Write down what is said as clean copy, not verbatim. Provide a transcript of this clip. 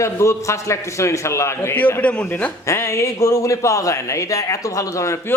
দুধ first lactation ইনশাল্লাহ আসবে। পিওর বিটে মুন্ডি না? হ্যাঁ, এই গরুগুলি পাওয়া যায় না, এটা এত ভালো ধরনের পিওর।